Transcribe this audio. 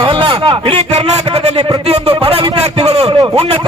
ಅಲ್ಲ, ಇಡೀ ಕರ್ನಾಟಕದಲ್ಲಿ ಪ್ರತಿಯೊಂದು ಬಡ ವಿದ್ಯಾರ್ಥಿಗಳು ಉನ್ನತ.